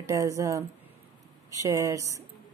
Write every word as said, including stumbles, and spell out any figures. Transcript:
As uh, shares.